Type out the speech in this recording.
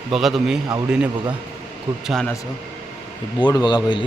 बघा तुम्ही आवडीने बघा, खूप छान असं बोर्ड बघा पहिली.